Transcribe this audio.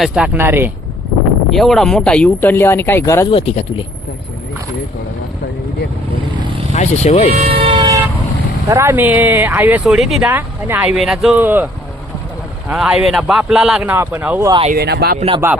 टाकणार आहे. एवढा मोठा युटर्न लेवानी काही गरज होती का तुले? असे शेवय. तर आम्ही हायवे सोडी दिला आणि हायवे ना जो हायवे ना बापला लागणार आपण. हो, हायवे ना बाप ना बाप.